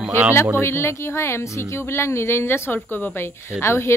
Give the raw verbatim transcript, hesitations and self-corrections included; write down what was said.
সেইবিলাক পঢ়ি দিলে কি হয়, এম চি কিউবিলাক নিজে নিজে চল্ভ কৰিব পাৰি আৰু সেই।